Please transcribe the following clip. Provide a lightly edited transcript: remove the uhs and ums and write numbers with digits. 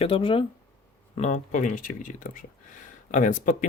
Dobrze? No, powinniście widzieć dobrze. A więc podpinamy.